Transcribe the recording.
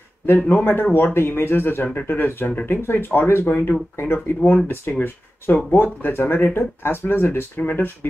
then no matter what the images the generator is generating, so it's always going to kind of, it won't distinguish. So both the generator as well as the discriminator should be